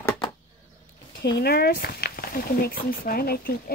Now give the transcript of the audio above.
containers. I can make some slime. I think